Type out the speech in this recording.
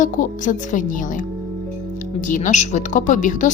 Задзвеніли. Діно швидко побіг до